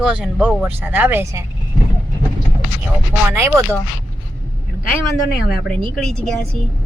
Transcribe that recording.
છે ને બહુ વરસાદ આવે છે એવો ફોન આવ્યો હતો, પણ કાંઈ વાંધો નહીં, હવે આપણે નીકળી જ ગયા છીએ.